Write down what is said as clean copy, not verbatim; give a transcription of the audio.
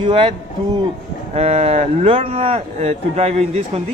You had to learn to drive in these conditions.